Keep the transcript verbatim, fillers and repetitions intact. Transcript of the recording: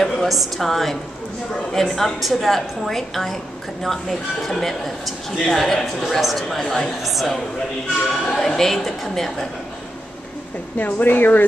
It was time. And up to that point, I could not make a commitment to keep at it for the rest of my life. So I made the commitment. Perfect. Now, what are your